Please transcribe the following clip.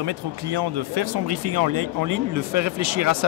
Permettre au client de faire son briefing en ligne, le faire réfléchir à sa